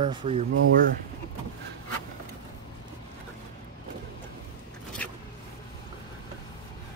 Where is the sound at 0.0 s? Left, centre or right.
Centre.